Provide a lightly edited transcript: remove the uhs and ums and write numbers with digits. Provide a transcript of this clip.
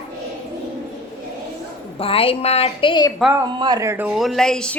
ભાઈ માટે ભમરડો લઈશું.